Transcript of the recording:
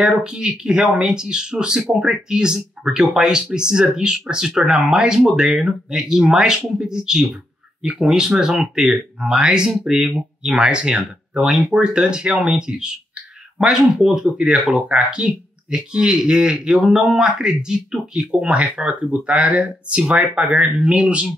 Que realmente isso se concretize, porque o país precisa disso para se tornar mais moderno, né, e mais competitivo. E com isso nós vamos ter mais emprego e mais renda. Então é importante realmente isso. Mais um ponto que eu queria colocar aqui é que eu não acredito que com uma reforma tributária se vai pagar menos